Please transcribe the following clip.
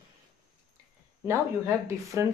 Now you have different